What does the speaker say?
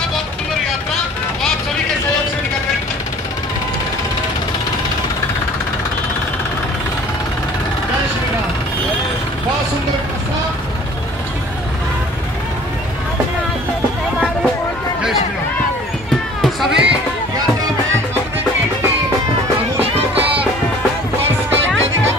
बहुत सुंदर यात्रा आप सभी के सहयोग से निकल रही है। जय श्री राम। बहुत सुंदर व्यवस्था। जय श्री राम। सभी यात्रा में अपने कीमती आभूषणों का, पर्स का इत्यादि का।